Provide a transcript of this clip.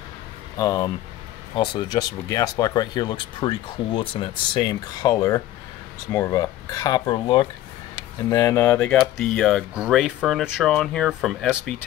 Also, the adjustable gas block right here looks pretty cool. It's in that same color. It's more of a copper look. And then they got the gray furniture on here from SB.